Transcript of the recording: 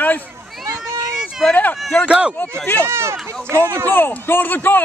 Guys, spread out. Derek, go off the field. Go to the goal. Go to the goal.